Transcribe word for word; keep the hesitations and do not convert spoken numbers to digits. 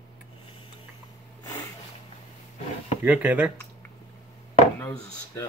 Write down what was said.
You okay there? My nose is stuffed.